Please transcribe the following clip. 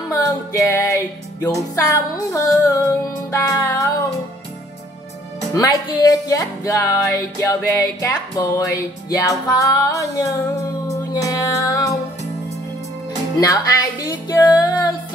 Ơn trời dù sống thương đau. Mai kia chết rồi trở về cát bụi, giàu khó như nhau. Nào ai biết chứ.